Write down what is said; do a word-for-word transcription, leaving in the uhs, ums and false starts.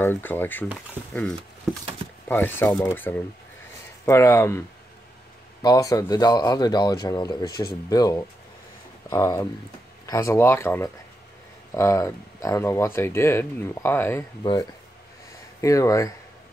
Card collection, and probably sell most of them. But um, also the do- other Dollar General that was just built um, has a lock on it. Uh, I don't know what they did and why, but either way.